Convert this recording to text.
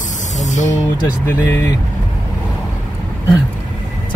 ཧེ་ལོ། བཀྲ་ཤིས་བདེ་ལེགས།